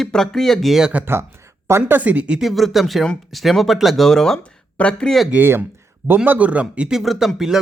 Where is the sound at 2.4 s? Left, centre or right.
Centre.